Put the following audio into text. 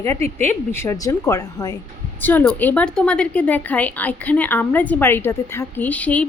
জায়গাটিতে বিসর্জন করা হয়। চলো এবার তোমাদেরকে দেখাই এখানে আমরা যে বাড়িটাতে থাকি সেই।